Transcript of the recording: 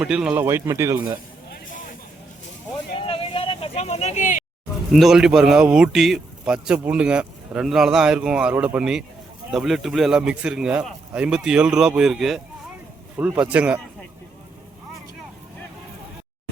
Material நல்லா white மெட்டீரியலுங்க. இந்த quality பாருங்க, ஊட்டி பச்சை பூண்டுங்க. 2 நாள் தான் ஆயிருக்கும் அறுவடை பண்ணி. டபுள் ட்ரிபிள் எல்லாம் மிக்ஸ் இருக்குங்க. 57 ரூபா போயிருக்கு. ஃபுல் பச்சைங்க.